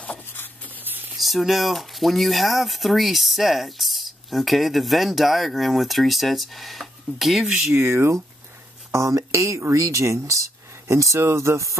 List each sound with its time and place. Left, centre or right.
0.8 s a sound: right
1.1 s speech: centre
7.7 s speech: right
8.9 s speech: right